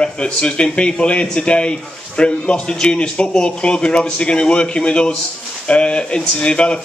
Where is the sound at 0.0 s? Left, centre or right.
Left.